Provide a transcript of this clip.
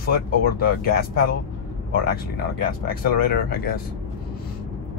Foot over the gas pedal, or actually not a gas pedal, accelerator, I guess.